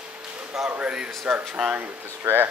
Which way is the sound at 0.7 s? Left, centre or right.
Right.